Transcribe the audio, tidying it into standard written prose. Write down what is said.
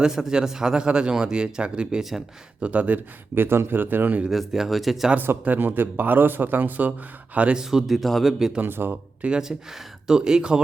তাদের সাথে যারা সাদা খাতা জমা দিয়ে চাকরি পেয়েছেন, তো তাদের বেতন ফেরতেরও নির্দেশ দেওয়া হয়েছে। 4 সপ্তাহের মধ্যে 12% হারে সুদ দিতে হবে বেতন সহ, ঠিক আছে। তো এই খবর।